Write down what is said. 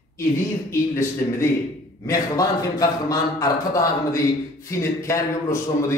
Eziz ildeşlerimizi, mähriban hem Gahryman Arkadagymyzy, senetkär ýoldaşlarymyzy.